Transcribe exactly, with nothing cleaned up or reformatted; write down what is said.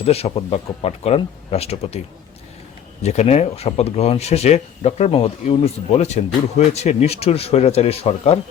শপথ বাক্য পাঠ করান রাষ্ট্রপতি। যেখানে শপথ গ্রহণ শেষে ডক্টর মোহাম্মদ ইউনূস বলেছেন, দূর হয়েছে নিষ্ঠুর স্বৈরাচারী সরকার।